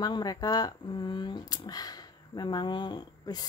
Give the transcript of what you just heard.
Mereka memang.